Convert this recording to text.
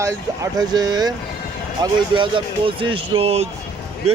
আজ 28শে আগস্ট 2025 রোজ।